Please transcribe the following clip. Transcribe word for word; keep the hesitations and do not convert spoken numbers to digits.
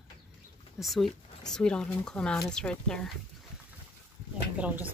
The sweet, sweet autumn clematis right there. I think it'll just